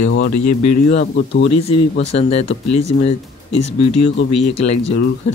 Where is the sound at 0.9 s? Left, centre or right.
Left.